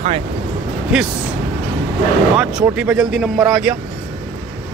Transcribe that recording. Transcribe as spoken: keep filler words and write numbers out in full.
खाएं। फिश आज छोटी पे जल्दी नंबर आ गया।